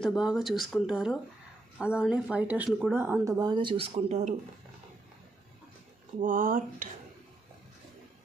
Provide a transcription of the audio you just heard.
బాగా చూసుకుంటారో అలానే ఫైటర్స్ని కూడా అంత బాగా చూసుకుంటారు. వాట్?